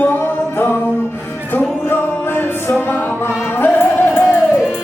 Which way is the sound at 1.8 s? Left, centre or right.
Left.